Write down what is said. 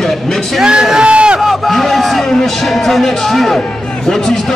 Make some noise. You ain't seeing this shit until next year. Once he's done.